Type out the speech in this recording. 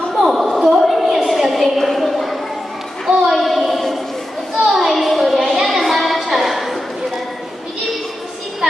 Мамо, хто він є святий Миколай? Ой, діти, то довга історія, я не маю часу розповідати. Підіть попросіть.